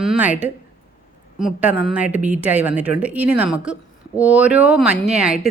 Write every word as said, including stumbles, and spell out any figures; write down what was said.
നന്നായിട്ട് മുട്ട നന്നായിട്ട് ബീറ്റായി വന്നിട്ടുണ്ട്. ഇനി നമുക്ക് ഓരോ മഞ്ഞയായിട്ട്.